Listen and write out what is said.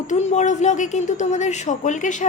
নতুন বড় ভ্লগে কিন্তু তোমাদের সকলকে।